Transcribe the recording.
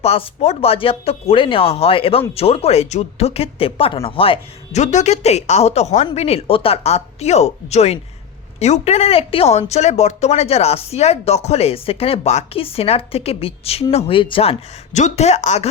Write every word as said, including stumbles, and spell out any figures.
Passport বাজেয়াপ্ত করে নেওয়া হয় এবং জোর করে যুদ্ধক্ষেত্রে পাঠানো হয়। যুদ্ধক্ষেত্রেই আহত হন বিনীল ও তার আত্মীয় জৈন। ইউক্রেনের একটি অঞ্চলে বর্তমানে যা রাশিয়ার দখলে, সেখানে বাকি সেনার থেকে বিচ্ছিন্ন হয়ে যান। যুদ্ধে আঘাত।